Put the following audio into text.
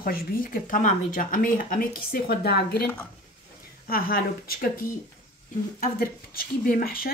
Xwe ji bîr kir tamam vêca em ê kîsê xwe dagirin. Ha halo piçikekî ev der piçikî bêmehşer.